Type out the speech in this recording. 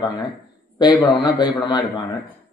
எடுப்பாங்க. பேய் படம்னா பேய் படமாக எடுப்பாங்க.